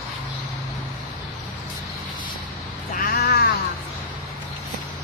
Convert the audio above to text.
จ้า